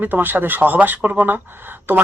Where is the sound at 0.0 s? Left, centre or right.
Right.